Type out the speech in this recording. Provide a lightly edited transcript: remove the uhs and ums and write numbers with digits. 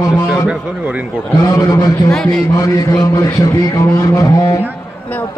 کلب نمبر 34، بانی کلب ملک شفیق اعوان مرحوم۔